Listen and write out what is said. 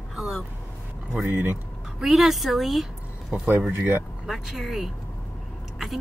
Hello. What are you eating? Rita, silly. What flavor did you get? Black cherry. I think.